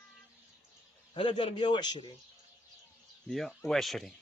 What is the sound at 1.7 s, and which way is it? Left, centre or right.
Speech, left.